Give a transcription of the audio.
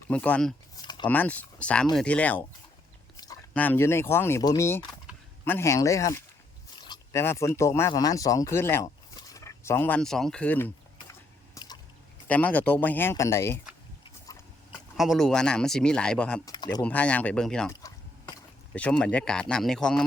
เมื่อก่อนประมาณ3 มื้อที่แล้ว น้ำอยู่ในคลองนี่บ่มี มันแห้งเลยครับ แต่ว่าฝนตกมาประมาณ2 คืนแล้ว2 วัน 2 คืน แต่มันก็ตกบ่แห้งปานใด เฮาบ่รู้ว่าน้ำมันสิมีหลายบ่ครับ เดี๋ยวผมพาย่างไปเบิ่งพี่น้อง ไปชมบรรยากาศน้ำในคลองนำ